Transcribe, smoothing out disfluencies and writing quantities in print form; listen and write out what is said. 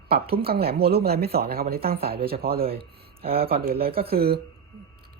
ปรับทุ้มกลางแหลม volume อะไรไม่สอนนะครับ วันนี้ตั้งสายโดยเฉพาะเลยก่อนอื่นเลยก็คือ